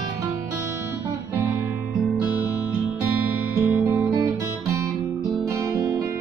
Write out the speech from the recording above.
(no speech)